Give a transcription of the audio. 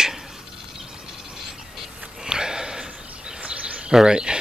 All right.